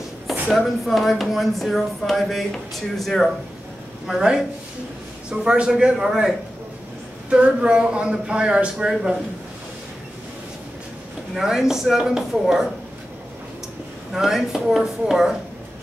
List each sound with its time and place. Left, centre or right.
0.3 s speech: centre
4.1 s speech: centre
11.3 s speech: centre
14.1 s speech: centre